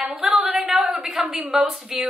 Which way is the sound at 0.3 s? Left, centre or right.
Centre.